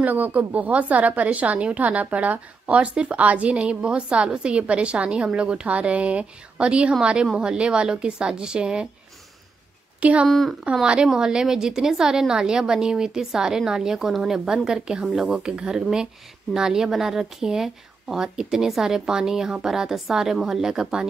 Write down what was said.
लोगों को बहुत सारा परेशानी उठाना पड़ा और सिर्फ आज ही नहीं, बहुत सालों से ये परेशानी हम लोग उठा रहे हैं। और ये हमारे मोहल्ले वालों की साजिशें हैं कि हम हमारे मोहल्ले में जितने सारे नालियाँ बनी हुई थी, सारे नालियाँ को उन्होंने बंद करके हम लोगों के घर में नालियाँ बना रखी हैं। और इतने सारे पानी यहाँ पर आता, सारे मोहल्ले का पानी।